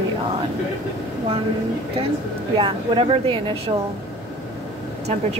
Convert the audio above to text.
On 110? Yeah, whatever the initial temperature.